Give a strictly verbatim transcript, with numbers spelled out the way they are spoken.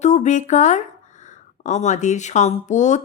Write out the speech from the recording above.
বেকার। আমাদের সম্পদ।